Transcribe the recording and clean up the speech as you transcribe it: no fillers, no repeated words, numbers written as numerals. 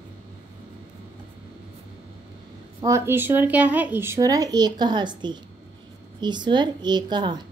और ईश्वर क्या है? ईश्वर एकः अस्ति, ईश्वर एकः।